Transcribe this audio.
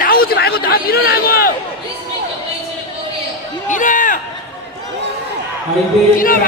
나오지 말고 나 밀어라고! Please make your way to the podium. 밀어! 밀어.